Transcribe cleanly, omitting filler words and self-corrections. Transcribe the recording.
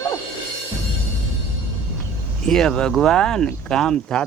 હે ભગવાન, કામ.